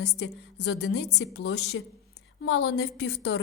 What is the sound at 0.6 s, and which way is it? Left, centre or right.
A woman's voice, left.